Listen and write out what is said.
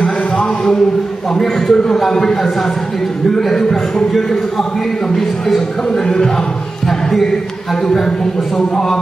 ហើយព្រះអង្គទ្រង់ក៏មានព្រះជន្មរស់ឡើងវិញដោយសារសេចក្តីជំនឿដែលទូលព្រះបង្គំយើងទាំងអស់គ្នាក៏មានសេចក្តីសង្ឃឹមនៅលើព្រះអង្គថែមទៀតហើយទូលព្រះបង្គំក៏សូមអរ។